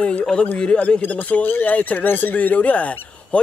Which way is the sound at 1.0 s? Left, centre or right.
Left.